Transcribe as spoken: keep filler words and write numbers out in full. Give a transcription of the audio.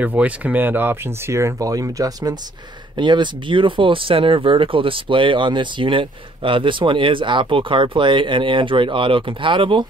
Your voice command options here and volume adjustments. And you have this beautiful center vertical display on this unit. Uh, this one is Apple CarPlay and Android Auto compatible.